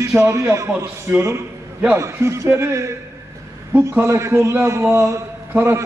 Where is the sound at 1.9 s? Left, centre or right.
Right.